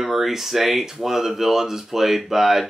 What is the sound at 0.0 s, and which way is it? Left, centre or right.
Speech, centre.